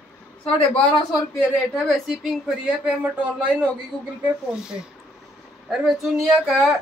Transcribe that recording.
1250 रुपये रेट है भाई, शिपिंग फ्री है, पेमेंट ऑनलाइन होगी, गूगल पे, फोन पे। अरे भाई चुनिया का।